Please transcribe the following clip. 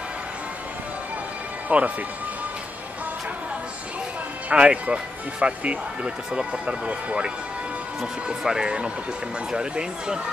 Ora sì. Ah, ecco, infatti dovete solo portarvelo fuori. Non si può fare, non potete mangiare dentro.